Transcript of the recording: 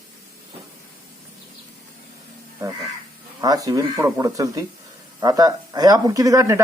हा अशी विण पुढं पुढं चलती. आता हे आपण किती गाठणे?